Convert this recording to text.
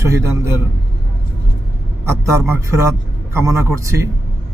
শহীদানদের আত্মার মাগফিরাত কামনা করছি।